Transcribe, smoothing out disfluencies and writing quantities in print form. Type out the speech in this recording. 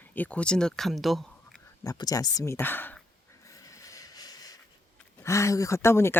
이 고즈넉함도 나쁘지 않습니다. 아, 여기 걷다 보니까.